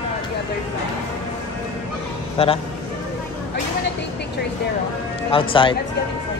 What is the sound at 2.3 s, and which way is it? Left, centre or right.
Speech, centre.